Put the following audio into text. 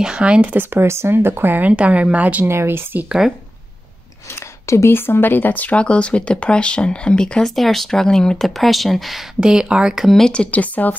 Behind this person, the querent, our imaginary seeker, to be somebody that struggles with depression. And because they are struggling with depression, they are committed to self.